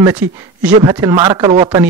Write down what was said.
جبهة المعركة الوطنية.